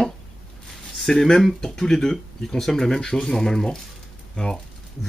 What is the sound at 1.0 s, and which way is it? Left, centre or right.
Speech, centre.